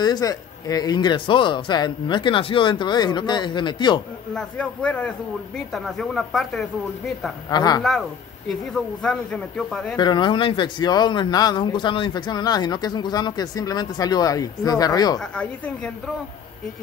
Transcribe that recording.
Dice, ingresó, o sea, no es que nació dentro de ella, sino que se metió. Nació fuera de su vulvita, nació una parte de su vulvita, a un lado, y se hizo gusano y se metió para adentro. Pero no es una infección, no es nada, no es un gusano de infección, no es nada, sino que es un gusano que simplemente salió de ahí, se desarrolló. Ahí se engendró.